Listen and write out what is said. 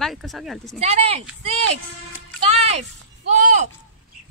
सकिहाल्थ्यो नि। 7, 6, 5, 4।